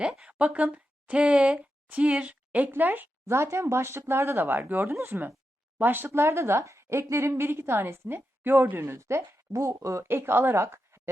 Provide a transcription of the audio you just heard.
Bakın T, tir, ekler zaten başlıklarda da var. Gördünüz mü? Başlıklarda da eklerin bir iki tanesini gördüğünüzde bu ek alarak.